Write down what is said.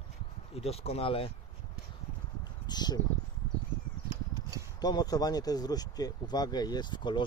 I doskonale trzyma. To mocowanie też, zwróćcie uwagę, jest w kolorze.